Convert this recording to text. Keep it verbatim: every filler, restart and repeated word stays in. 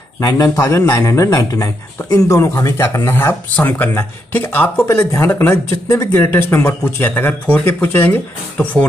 Nine nine thousand nine hundred ninety nine. तो इन दोनों को हमें क्या करना है, आप सम करना है, ठीक है। आपको पहले ध्यान रखना है जितने भी ग्रेटेस्ट नंबर पूछे जाते हैं, अगर फोर के पूछे जाएंगे तो फोर।